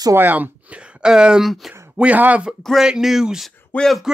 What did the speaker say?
So I am. We have great news. We have great.